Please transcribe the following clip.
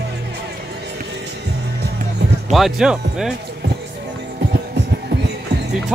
Why jump, man? He